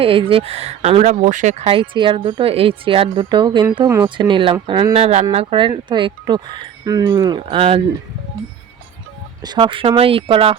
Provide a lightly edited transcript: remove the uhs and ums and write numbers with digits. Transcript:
এই যে আমরা বসে খাই চেয়ার দুটো, এই চেয়ার দুটোও কিন্তু মুছে নিলাম, কেননা রান্নাঘরে তো একটু সবসময় করা।